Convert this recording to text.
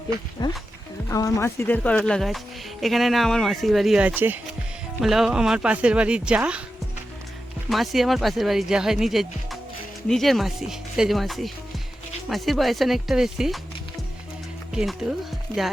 হ্যাঁ, আমার মাসিদের করলা গাছ এখানে না, আমার মাসির বাড়িও আছে। মানে আমার পাশের বাড়ির যা মাসি, আমার পাশের বাড়ির যা হয়, নিজের নিজের মাসি, সেজ মাসি। মাসির বয়স অনেকটা বেশি, কিন্তু যা।